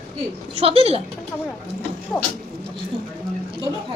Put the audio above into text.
সব দিয়ে দিলাম। খাবো না।